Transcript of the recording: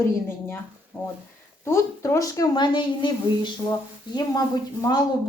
Корінення. От. Тут трошки в мене і не вийшло. Їм, мабуть, мало.